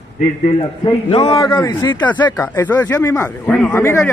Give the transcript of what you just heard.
Desde las 6 No haga visita seca, eso decía mi madre. Bueno, amigas y